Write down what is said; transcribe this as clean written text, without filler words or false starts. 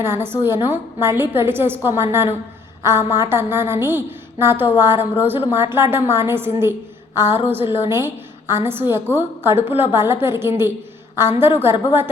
అనసూయను మళ్ళీ పెళ్లి చేసుకోమన్నాను. ఆ మాట అన్నానని నాతో వారం రోజులు మాట్లాడడం మానేసింది. ఆ రోజుల్లోనే అనసూయకు కడుపులో బల్ల పెరిగింది. అందరూ గర్భవతి.